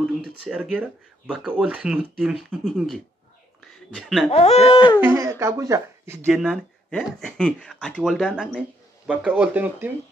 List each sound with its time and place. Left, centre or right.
0.2 s speech: centre
4.3 s speech: left
5.0 s speech: centre
6.2 s speech: centre